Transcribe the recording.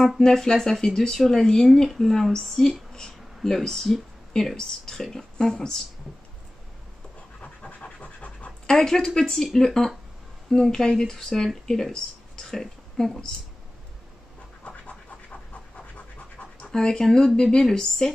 69, là, ça fait 2 sur la ligne. Là aussi, là aussi, et là aussi. Très bien, on continue. Avec le tout petit, le 1. Donc là, il est tout seul, et là aussi. Très bien, on continue. Avec un autre bébé, le 7.